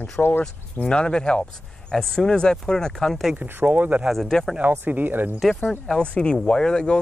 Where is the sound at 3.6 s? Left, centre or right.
Right.